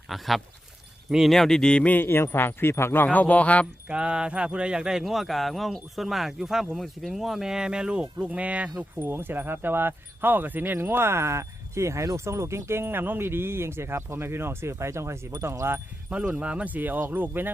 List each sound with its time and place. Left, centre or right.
0.1 s speech: centre
3.8 s speech: centre; by 15.8 s right
16.0 s speech: centre